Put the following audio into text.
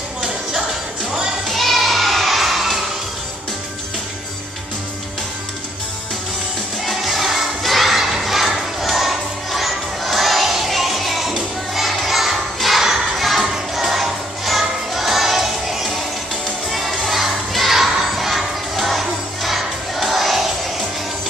Want to jump for joy?